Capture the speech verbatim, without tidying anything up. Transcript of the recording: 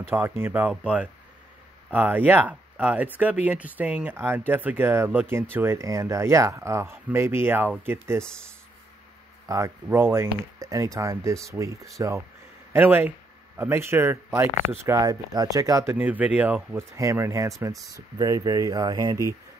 Talking about, but uh, yeah, uh, it's gonna be interesting. I'm definitely gonna look into it, and uh, yeah, uh, maybe I'll get this uh, rolling anytime this week. So anyway, uh, make sure like, subscribe, uh, check out the new video with hammer enhancements. Very, very uh, handy.